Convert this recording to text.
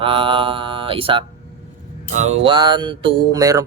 Isa. 1, 2, meron.